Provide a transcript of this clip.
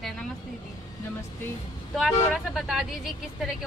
नमस्ते दीदी। नमस्ते। तो आप थोड़ा सा बता दीजिए किस तरह के।